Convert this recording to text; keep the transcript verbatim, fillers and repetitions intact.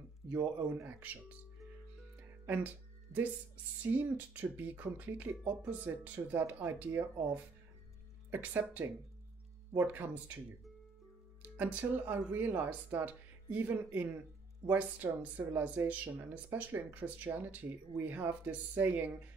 Your own actions. And this seemed to be completely opposite to that idea of accepting what comes to you. Until I realized that even in Western civilization, and especially in Christianity, we have this saying,